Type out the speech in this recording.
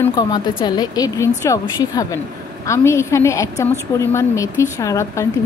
কমাতে চাইলে এই ড্রিঙ্কসটা অবশ্যই খাবেন। আমি এখানে 1 চামচ পরিমাণ মেথি সারা রাত পানিতে।